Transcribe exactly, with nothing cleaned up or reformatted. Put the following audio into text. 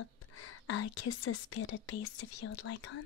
Uh, kiss this bearded beast if you would like on.